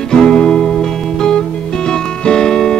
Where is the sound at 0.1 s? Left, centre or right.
Centre.